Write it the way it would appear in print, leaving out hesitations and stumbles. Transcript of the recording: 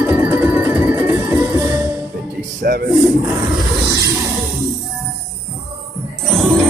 57.